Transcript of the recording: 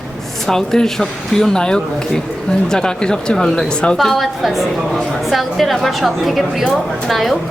সাউথের সব প্রিয় নায়ক কে, যা কাকে সবচেয়ে ভালো লাগে সাউথের? ফাওয়াদ ফাসিল সাউথের আমার সব থেকে প্রিয় নায়ক।